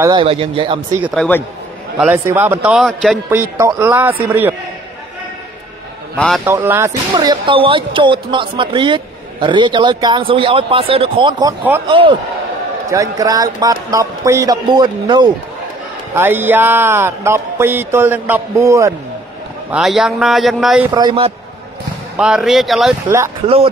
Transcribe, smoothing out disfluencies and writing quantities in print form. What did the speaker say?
ហើយបើយើងនិយាយ MC ក៏ត្រូវវិញ។ បាទ ឥឡូវសេវាបន្តចេញពីតុលាសៀមរាប។ បាទ តុលាសៀមរាបទៅឲ្យចូលថ្នាក់ស្មាត់រាជ រាជឥឡូវកាងស៊ុយឲ្យប៉ាសេទៅខនខនខន អឺចេញក្រៅបាត់ 12-14នោះ។ អាយ៉ា 12ទល់នឹង14។ បាទ យ៉ាងណាយ៉ាងណីប្រិមិត្ត បាទ រាជឥឡូវធ្លាក់ខ្លួន។